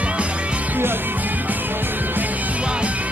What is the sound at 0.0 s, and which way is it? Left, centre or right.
Music, right.